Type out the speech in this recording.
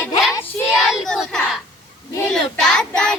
ধ্যাত শিয়াল কোথা, ভেলোটা।